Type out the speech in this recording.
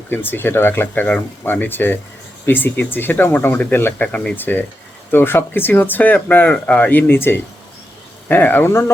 কিনছি সেটাও 1 লাখ টাকার নিচে, পিসি কিনছি সেটাও মোটামুটি 1.5 লাখ টাকার নিচে। তো সব কিছুই হচ্ছে আপনার ইর নিচেই। হ্যাঁ, আর অন্যান্য।